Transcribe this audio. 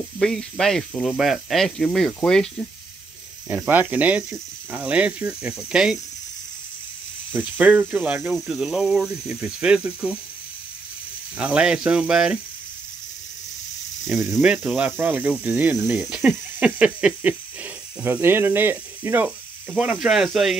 Be bashful about asking me a question. And if I can answer it, I'll answer it. If I can't, if it's spiritual, I go to the Lord. If it's physical, I'll ask somebody. If it's mental, I probably go to the internet. Because the internet, you know, what I'm trying to say